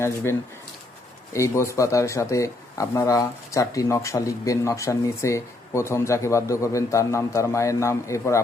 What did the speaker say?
আসবেন। এই বোঝপাতার সাথে আপনারা চারটি নকশা লিখবেন। নকশার নিচে প্রথম যাকে বাধ্য করবেন তার নাম, তার মায়ের নাম, এরপর।